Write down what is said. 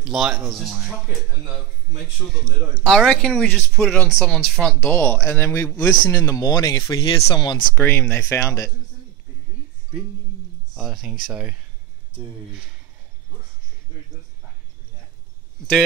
Light doesn't work. Just chuck it and make sure the lid opens. I reckon we just put it on someone's front door and then we listen in the morning. If we hear someone scream, they found it. Bindies? I don't think so. Dude. Dude.